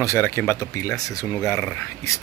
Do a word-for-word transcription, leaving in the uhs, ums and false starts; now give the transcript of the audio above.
Conocer aquí en Batopilas, es un lugar histórico.